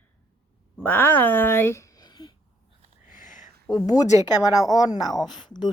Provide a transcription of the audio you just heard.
By. ও বুঝে camera on না of.